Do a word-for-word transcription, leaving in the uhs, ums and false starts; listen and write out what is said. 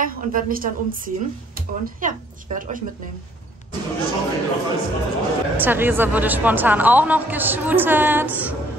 Und werde mich dann umziehen. Und ja, ich werde euch mitnehmen. Theresa wurde spontan auch noch geshootet.